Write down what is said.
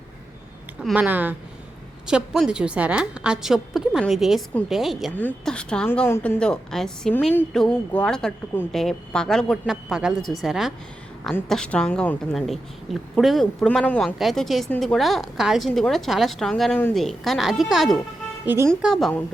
మన చెప్పు ఉంది చూసారా, ఆ చెప్పుకి మనం ఇది వేసుకుంటే ఎంత స్ట్రాంగ్గా ఉంటుందో. ఆ సిమెంటు గోడ కట్టుకుంటే పగలగొట్టిన పగలదు చూసారా, అంత స్ట్రాంగ్గా ఉంటుందండి. ఇప్పుడు మనం వంకాయతో చేసింది కూడా కాల్చింది కూడా చాలా స్ట్రాంగ్గానే ఉంది, కానీ అది కాదు, ఇది ఇంకా బాగుంటుంది.